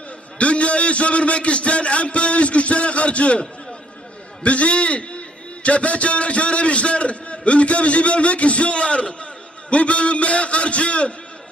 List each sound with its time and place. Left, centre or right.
0.3 s a man's voice: left
4.4 s a man's voice: left